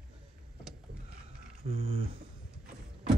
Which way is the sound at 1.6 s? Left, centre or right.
Right.